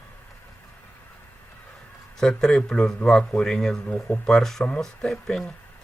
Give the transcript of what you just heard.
Це 3 плюс 2 корінь із 2 у першому степені.